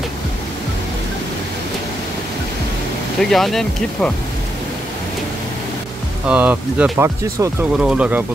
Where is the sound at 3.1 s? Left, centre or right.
Centre.